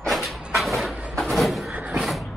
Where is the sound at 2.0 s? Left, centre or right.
Centre.